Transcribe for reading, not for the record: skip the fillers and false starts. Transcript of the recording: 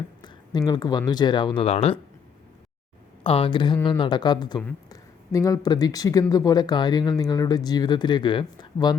നിങ്ങൾക്ക് വന്നു ചേരാവുന്നതാണ്. ആഗ്രഹങ്ങൾ നടക്കാത്തതും നിങ്ങൾ പ്രതീക്ഷിക്കുന്നത് പോലെ കാര്യങ്ങൾ നിങ്ങളുടെ ജീവിതത്തിലേക്ക് വന്നു.